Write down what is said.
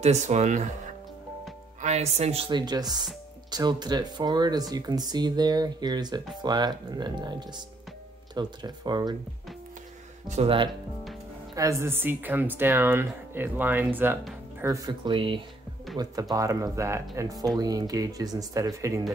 This one, I essentially just tilted it forward, as you can see there. Here's it flat, and then I just tilted it forward so that as the seat comes down, it lines up perfectly with the bottom of that and fully engages instead of hitting the